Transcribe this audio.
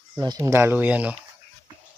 Wala siyang daluyan, no.